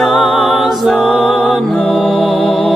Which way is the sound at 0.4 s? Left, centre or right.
Centre.